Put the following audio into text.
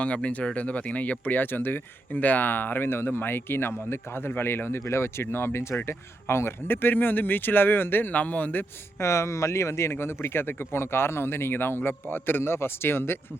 அப்படின்னு சொல்லிட்டு வந்து பார்த்திங்கன்னா எப்படியாச்சும் வந்து இந்த அரவிந்தை வந்து மயக்கி நம்ம வந்து காதல் வலையில் வந்து விழ வச்சிடணும் அப்படின்னு சொல்லிட்டு அவங்க ரெண்டு பேருமே வந்து மியூச்சுவலாகவே வந்து நம்ம வந்து மல்லியை வந்து எனக்கு வந்து பிடிக்காததுக்கு போன காரணம் வந்து நீங்கள் தான், உங்களை பார்த்துருந்தா ஃபஸ்ட்டே வந்து.